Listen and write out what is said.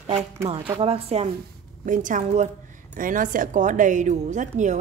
Đây, mở cho các bác xem bên trong luôn. Đấy, nó sẽ có đầy đủ rất nhiều.